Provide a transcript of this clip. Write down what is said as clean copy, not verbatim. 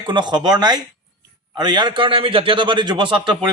কোনো খবৰ নাই। আৰু ইয়াৰ কাৰণে আমি জাতীয়তাবাদী যুৱ ছাত্ৰ পৰিষদ।